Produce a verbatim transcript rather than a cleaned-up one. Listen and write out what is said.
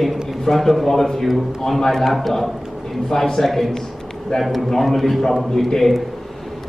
In front of all of you on my laptop in five seconds that would normally probably take.